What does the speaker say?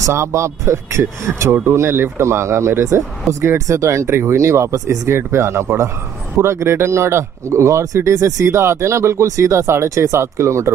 सांप वाप छोटू ने लिफ्ट मांगा मेरे से, उस गेट से तो एंट्री हुई नहीं, वापस इस गेट पे आना पड़ा। पूरा ग्रेटर नोएडा गौर सिटी से सीधा आते हैं ना, बिल्कुल सीधा 6.5-7 किलोमीटर।